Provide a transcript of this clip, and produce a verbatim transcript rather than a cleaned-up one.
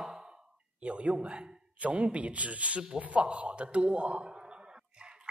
有用啊，总比只吃不放好得多。